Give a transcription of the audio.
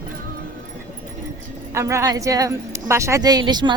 আমরা এই যে বাসায় যে ইলিশ মাছ।